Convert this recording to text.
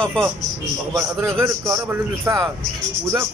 واخد بال حضرتك، غير الكهرباء اللي بندفعها وده.